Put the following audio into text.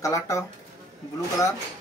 কালারটা blue colour.